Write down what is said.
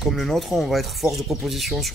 Comme le nôtre, on va être force de proposition sur